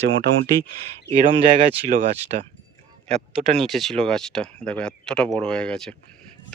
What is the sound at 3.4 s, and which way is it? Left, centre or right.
Speech, centre.